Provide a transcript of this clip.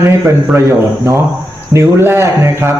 ให้เป็นประโยชน์เนาะนิ้วแรกนะครับ